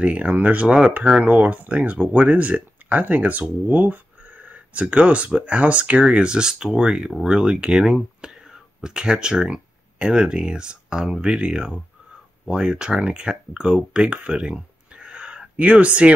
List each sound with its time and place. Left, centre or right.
0.0 s speech: right